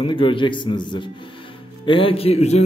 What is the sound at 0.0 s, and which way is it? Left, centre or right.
A man's voice, left.